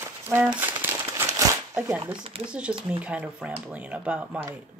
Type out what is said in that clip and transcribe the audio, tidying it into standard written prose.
Last, again, this is just me kind of rambling about my